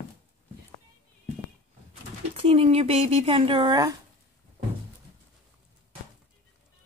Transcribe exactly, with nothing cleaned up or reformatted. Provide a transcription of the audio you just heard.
You cleaning your baby, Pandora?